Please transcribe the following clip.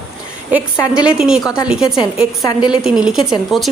X হ্যান্ডেলে তিনি একথা লিখেছেন। এক্স হ্যান্ডেলে তিনি লিখেছেন, 25।